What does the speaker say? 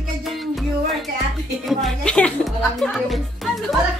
Ka dyan viewer kay Ate Maria. Maraming viewers. Para